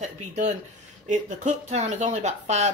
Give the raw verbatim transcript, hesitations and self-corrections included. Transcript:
Be done. It, the cook time is only about five.